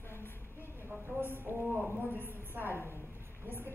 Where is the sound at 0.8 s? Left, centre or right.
Right.